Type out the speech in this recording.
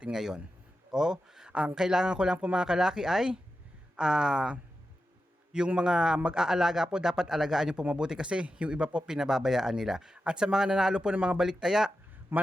Ngayon. O, ang kailangan ko lang po mga kalaki ay yung mga mag-aalaga po, dapat alagaan niyo po mabuti kasi yung iba po pinababayaan nila. At sa mga nanalo po ng mga baliktaya,